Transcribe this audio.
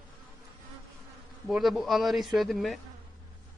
Bu arada bu ana arayı söyledim mi?